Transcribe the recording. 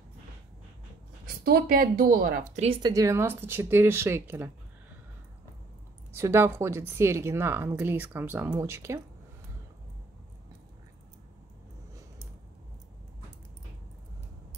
105 долларов, 394 шекеля. Сюда входят серьги на английском замочке.